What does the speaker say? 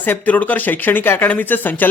साहेब तिरोडकर शैक्षणिक अकॅडमीचे संचालक.